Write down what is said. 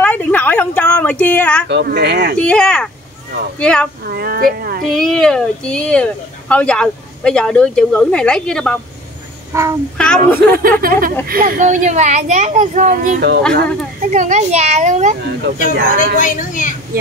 Lấy điện thoại không cho mà chia hả? Khôn ghê. Chia ha. Chia không? Chia, chia. Thôi bây giờ đưa 1,5 triệu này lấy cái đó bông. Không. Không. Là cô cho bà chứ, nó khôn gì? Khôn lắm. Nó còn có già luôn đó. Cho ngồi đây quay nữa nha.